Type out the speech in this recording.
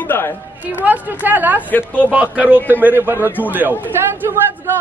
ہے He wants to tell us, کہ توبہ کرو تے میرے ول رجوع لیاؤ۔ Turn towards God.